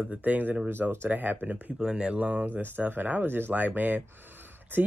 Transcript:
The things and the results that have happened to people in their lungs and stuff. And I was just like, man, to